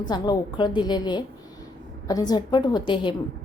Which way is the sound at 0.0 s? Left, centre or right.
Centre.